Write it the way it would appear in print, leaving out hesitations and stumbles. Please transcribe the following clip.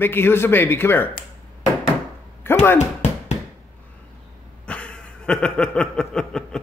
Mickey, who's a baby? Come here. Come on.